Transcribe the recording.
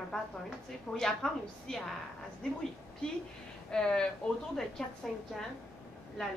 Un patin, tu sais, pour y apprendre aussi à se débrouiller. Puis, autour de 4-5 ans, la